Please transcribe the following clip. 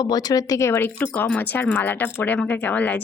বছরের থেকে এবার একটু কম আছে। আর মালাটা পরে আমাকে কেমন লাগছে।